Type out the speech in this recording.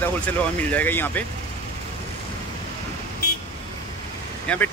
Wholesale भाव में मिल जाएगा यहाँ पे।